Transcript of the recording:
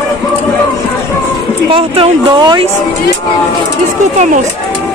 Portão 2. Desculpa, moço.